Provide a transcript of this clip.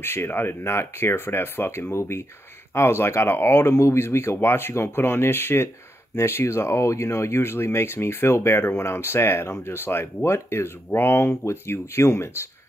Shit. I did not care for that fucking movie. I was like, out of all the movies we could watch, you gonna put on this shit? And then she was like, oh, you know, it usually makes me feel better when I'm sad. I'm just like, what is wrong with you humans?